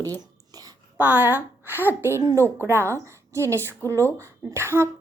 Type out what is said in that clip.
পা হাতের নোংরা জিনিসগুলো।